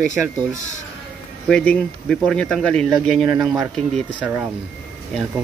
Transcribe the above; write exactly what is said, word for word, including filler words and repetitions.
Special tools, pwedeng before nyo tanggalin, lagyan nyo na ng marking dito sa round. Yan, kung